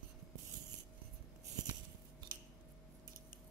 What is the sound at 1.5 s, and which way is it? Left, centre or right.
Scissors, right.